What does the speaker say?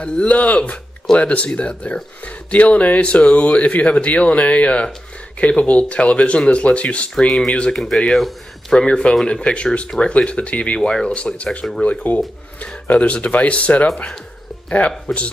I love. Glad to see that there. DLNA, so if you have a DLNA capable television, this lets you stream music and video from your phone and pictures directly to the TV wirelessly. It's actually really cool. There's a device setup app, which is